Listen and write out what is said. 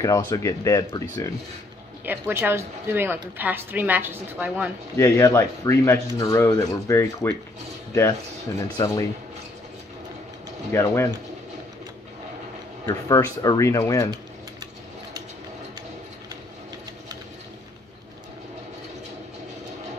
Can also get dead pretty soon. Yep, which I was doing like the past 3 matches until I won. Yeah, you had like 3 matches in a row that were very quick deaths, and then suddenly you got a win. Your first arena win.